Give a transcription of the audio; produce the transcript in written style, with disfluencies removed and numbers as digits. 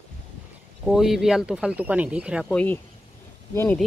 कोई भी आलतू फालतू का नहीं दिख रहा, कोई ये नहीं दिख।